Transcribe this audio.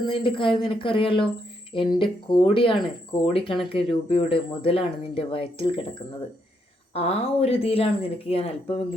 നിന്റെ കാര്യം നിനക്കറിയാലോ. എന്റെ കോടിയാണ്, കോടിക്കണക്കിന് രൂപയുടെ മുതലാണ് നിന്റെ വയറ്റിൽ കിടക്കുന്നത്. ആ ഒരു ഇതിലാണ് നിനക്ക് ഞാൻ അല്പമെങ്കിലും.